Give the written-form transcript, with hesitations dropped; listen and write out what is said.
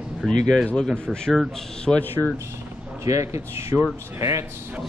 For you guys looking for shirts, sweatshirts, jackets, shorts, hats,